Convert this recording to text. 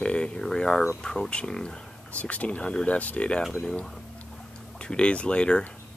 Okay, here we are approaching 1600 Estayte Avenue. 2 days later.